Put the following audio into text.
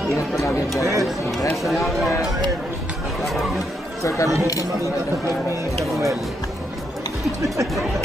Ingat palagi, God bless you. Maraming salamat. Sir Carlos. Makita ko ni Carmel.